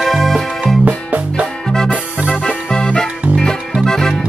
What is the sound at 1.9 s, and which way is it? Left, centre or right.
Music, centre.